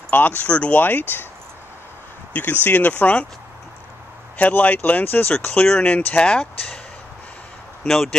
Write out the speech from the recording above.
Oxford white. You can see in the front, headlight lenses are clear and intact. No